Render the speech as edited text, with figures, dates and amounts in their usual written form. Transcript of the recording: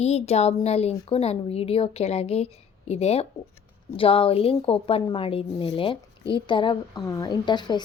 ಈ ಜಾಬ್ನ ಲಿಂಕು ನಾನು ವಿಡಿಯೋ ಕೆಳಗೆ ಇದೆ. ಲಿಂಕ್ ಓಪನ್ ಮಾಡಿದ ಮೇಲೆ ಈ ಥರ ಇಂಟರ್ಫೇಸ್.